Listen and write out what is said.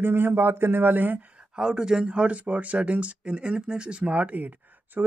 में हम बात करने वाले हैं how to change hotspot settings in Infinix Smart 8। So.